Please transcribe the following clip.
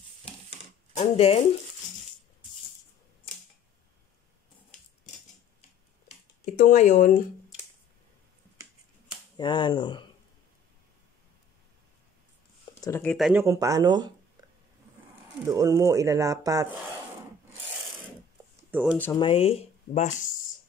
And then, ito ngayon, yan o. So, nakita nyo kung paano doon mo ilalapat. Doon sa may bus.